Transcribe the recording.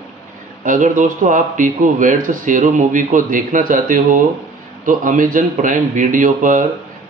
अगर दोस्तों आप टीकू वेड्स शेरू मूवी को देखना चाहते हो तो Amazon prime video पर।